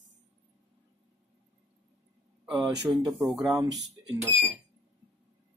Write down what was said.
Showing the programs in the same.